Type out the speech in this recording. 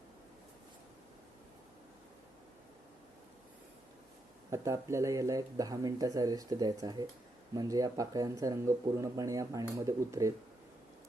आता आपल्याला याला एक 10 मिनिटाचा रेस्ट द्यायचा आहे, म्हणजे या पाकळ्यांचा रंग पूर्णपणे या पाण्यामध्ये उतरेल.